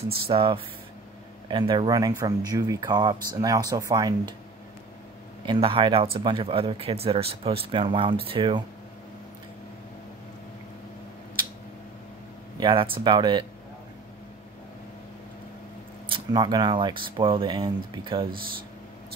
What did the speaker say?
And stuff, and they're running from juvie cops, and they also find in the hideouts a bunch of other kids that are supposed to be unwound too. Yeah, that's about it. I'm not gonna like spoil the end because it's